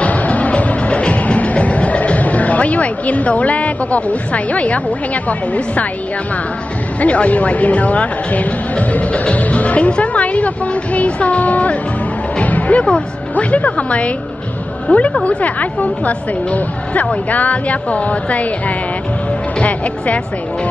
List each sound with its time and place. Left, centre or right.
0.0 s music: left
7.0 s speech: left
12.4 s music: left
12.8 s speech: left